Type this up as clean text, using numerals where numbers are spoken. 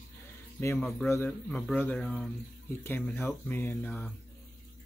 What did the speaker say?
Me and my brother, he came and helped me, and.